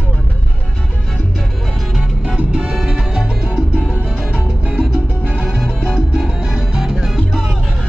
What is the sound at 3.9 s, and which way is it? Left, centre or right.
Music, right.